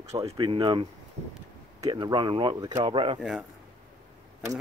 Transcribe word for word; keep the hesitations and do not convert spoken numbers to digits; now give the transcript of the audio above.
Looks like he's been um, getting the running right with the carburettor. Yeah. And the